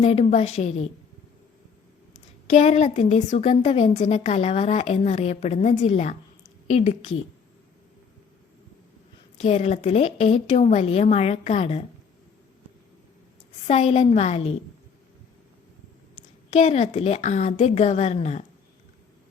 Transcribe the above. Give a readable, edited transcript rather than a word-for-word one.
നെടുമ്പാശ്ശേരി. കേരളത്തിന്റെ സുഗന്ധവ്യഞ്ജന കലവറ എന്നറിയപ്പെടുന്ന ജില്ല? ഇടുക്കി. കേരളത്തിലെ ഏറ്റവും വലിയ മഴക്കാട്? Silent Valley. കേരളത്തിലെ ആദ്യ ഗവർണർ?